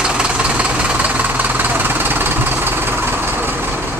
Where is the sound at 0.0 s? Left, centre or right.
Centre; by 4.0 s right.